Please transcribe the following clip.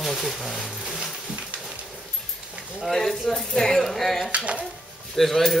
Oh, dit is wel heel erg, hè? Het is wel heel